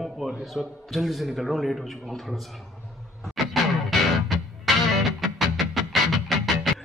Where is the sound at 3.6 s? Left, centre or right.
Centre.